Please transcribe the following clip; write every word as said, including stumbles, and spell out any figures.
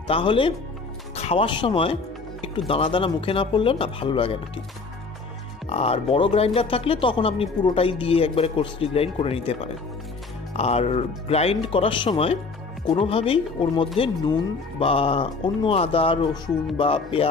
তাহলে খাওয়ার সময় একটু দানা দানা মুখে না পড়লে না ভালো লাগে না ঠিক। আর বড় গ্রাইন্ডার থাকলে তখন আপনি পুরোটাই দিয়ে একবারে কোর্সলি গ্রাইন্ড করে নিতে পারেন। আর গ্রাইন্ড করার সময় কোনোভাবেই ওর মধ্যে নুন বা অন্য আদা রসুন বা পেঁয়াজ।